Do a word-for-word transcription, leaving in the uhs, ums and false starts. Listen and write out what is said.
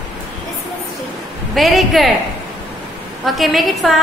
Christmas tree. Very good. Okay, make it fast.